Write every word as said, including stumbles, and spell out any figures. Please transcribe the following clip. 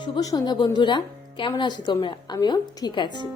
শুভ সন্ধ্যা বন্ধুরা, কেমন আছো তোমরা? আমিও ঠিক আছি।